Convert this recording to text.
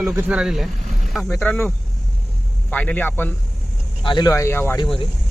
Location आलेलं आहे. मित्रांनो, फायनली आपण आलेलो आहे या वाडीमध्ये.